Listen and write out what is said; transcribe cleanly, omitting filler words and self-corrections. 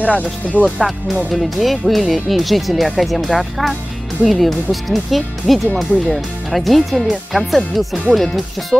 Рада, что было так много людей. Были и жители Академгородка, были выпускники, видимо, были родители. Концерт длился более 2 часов.